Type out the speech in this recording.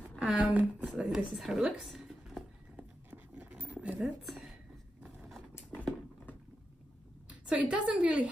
So this is how it looks with it. So it doesn't really